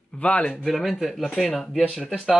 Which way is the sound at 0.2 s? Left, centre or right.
Left.